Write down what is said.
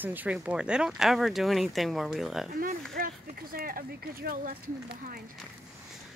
In Shreveport. They don't ever do anything where we live. I'm out of breath because you all left me behind.